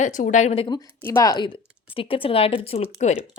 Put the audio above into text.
ചൂടാകുമ്പോഴത്തേക്കും ഈ ഇത് സ്റ്റിക്കർ ചെറുതായിട്ടൊരു ചുളുക്ക് വരും.